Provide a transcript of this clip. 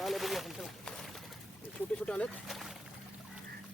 आले बघू आपण, चला. छोटे छोटे आलेत.